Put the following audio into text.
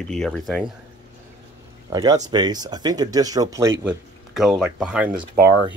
Everything. I got space. I think a distro plate would go like behind this bar.